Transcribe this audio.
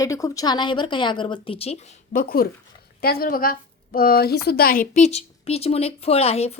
खूप छान आहे बरं का ह्या अगरबत्तीची बखूर. त्याचबरोबर बघा, ही सुद्धा आहे पीच. पीच म्हणून एक फळ आहे.